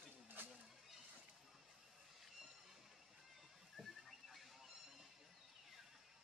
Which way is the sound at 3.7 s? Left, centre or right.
Centre.